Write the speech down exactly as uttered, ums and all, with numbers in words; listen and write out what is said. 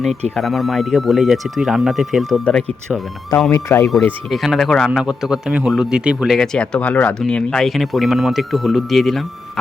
নেই ঠিক। আর আমার মা এদিকে বলেই যাচ্ছে, তুই রান্নাতে ফেল, তোর দ্বারা কিচ্ছু হবে না। তাও আমি ট্রাই করেছি। এখানে দেখো রান্না করতে করতে আমি হলুদ দিতেই ভুলে গেছি, এত ভালো রাঁধুনি আমি। তাই এখানে পরিমাণ মতো একটু হলুদ দিয়ে দিলাম।